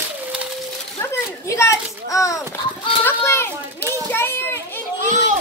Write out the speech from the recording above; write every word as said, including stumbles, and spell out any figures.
Brooklyn, you guys, um, Brooklyn, me, Jair, and you.